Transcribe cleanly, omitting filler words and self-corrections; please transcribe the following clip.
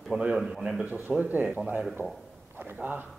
このようにお念仏を添えて唱えると、これが。